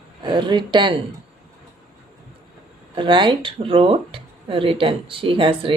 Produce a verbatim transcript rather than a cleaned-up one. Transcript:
Written. Write, wrote, written. She has.